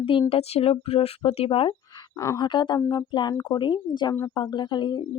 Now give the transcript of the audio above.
দিনটা ছিল বৃহস্পতিবার। হঠাৎ আমরা প্ল্যান করি যে আমরা পাগলাখালী।